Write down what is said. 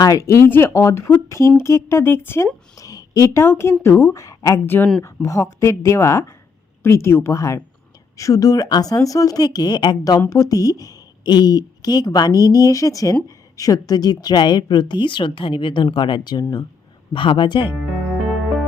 আর এই যে অদ্ভুত থিম কেকটা দেখছেন, এটাও কিন্তু একজন ভক্তের দেওয়া প্রীতি উপহার। সুদূর আসানসোল থেকে এক দম্পতি এই কেক বানিয়ে নিয়ে এসেছেন সত্যজিৎ রায়ের প্রতি শ্রদ্ধা নিবেদন করার জন্য। ভাবা যায়?